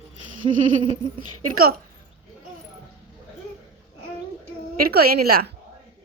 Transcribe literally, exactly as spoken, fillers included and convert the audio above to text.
ಇಟ್ಕೋ ಇಟ್ಕೋ, ಏನಿಲ್ಲ.